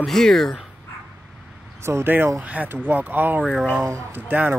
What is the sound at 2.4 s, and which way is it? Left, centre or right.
Speech, centre.